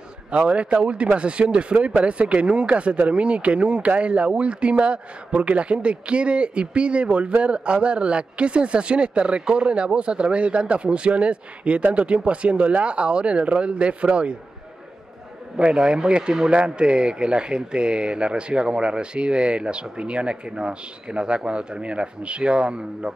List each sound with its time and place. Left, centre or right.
0.3 s a man's voice: right
15.5 s a man's voice: right